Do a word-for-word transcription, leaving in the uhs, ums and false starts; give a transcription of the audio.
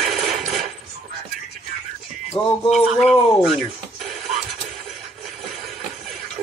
Go, go, go!